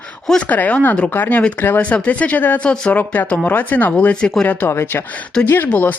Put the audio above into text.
Хустська районна друкарня відкрилася в 1945 році на вулиці Корятовича. Тоді ж було